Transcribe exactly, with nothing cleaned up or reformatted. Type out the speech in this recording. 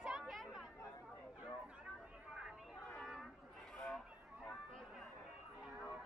香甜软。